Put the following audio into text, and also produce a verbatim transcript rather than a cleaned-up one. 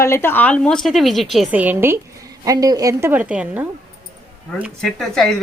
వాళ్ళైతే ఆల్మోస్ట్ అయితే విజిట్ చేసేయండి. అండ్ ఎంత పడతాయి అన్న? రెండు సెట్ వచ్చి ఐదు.